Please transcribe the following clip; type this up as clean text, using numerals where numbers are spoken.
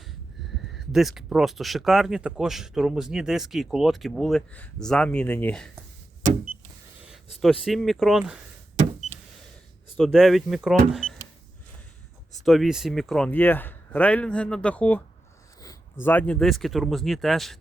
Диски просто шикарні, також тормозні диски і колодки були замінені. 107 мікрон, 109 мікрон, 108 мікрон. Є рейлінги на даху. Задні диски тормозні теж.